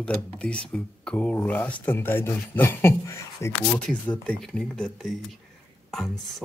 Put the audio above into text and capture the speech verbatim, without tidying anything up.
That this will go rust, and I don't know like what is the technique that they.